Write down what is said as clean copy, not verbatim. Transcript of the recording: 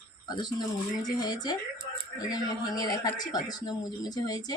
কত সুন্দর মুচমুচে হয়েছে। এই যে আমি ভেঙে দেখাচ্ছি কত সুন্দর মুচমুচে হয়েছে।